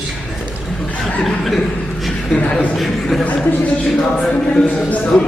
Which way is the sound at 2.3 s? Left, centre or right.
Left.